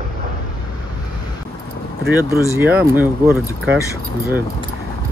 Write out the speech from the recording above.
Привет, друзья! Мы в городе Каш уже.